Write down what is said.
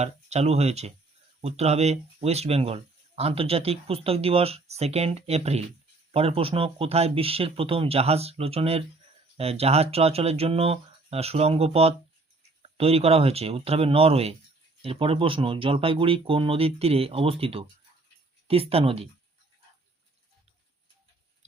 চালু হয়েছে? উত্তর হবে ওয়েস্ট বেঙ্গল। আন্তর্জাতিক পুস্তক দিবস 2 এপ্রিল। পরের প্রশ্ন, কোথায় বিশ্বের প্রথম জাহাজ চলাচলের জন্য সুড়ঙ্গ পথ তৈরি করা হয়েছে? উত্তর হবে নরওয়ে। এরপরের প্রশ্ন, জলপাইগুড়ি কোন নদীর তীরে অবস্থিত? তিস্তা নদী।